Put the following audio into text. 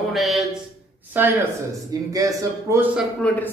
Known as sinuses. In case of closed circulatory